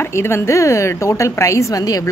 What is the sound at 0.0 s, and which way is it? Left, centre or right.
Speech, left.